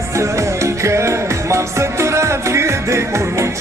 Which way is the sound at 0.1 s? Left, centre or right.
Right.